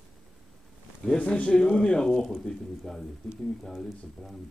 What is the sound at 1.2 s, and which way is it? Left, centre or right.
Speech, left.